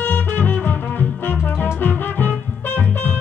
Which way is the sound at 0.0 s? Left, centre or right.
Left.